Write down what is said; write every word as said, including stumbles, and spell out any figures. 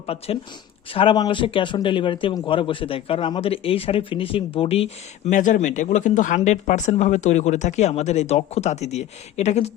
পাচ্ছেন সারা বাংলাদেশে cash on ডেলিভারিতে এবং ঘরে বসে দেয়, কারণ আমাদের এই শাড়ি finishing, body measurement এগুলো কিন্তু হান্ড্রেড পার্সেন্টভাবে তৈরি করে থাকি আমাদের এই দক্ষ তাঁতি দিয়ে। এটা কিন্তু।